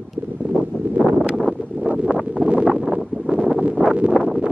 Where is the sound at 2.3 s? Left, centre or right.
Right.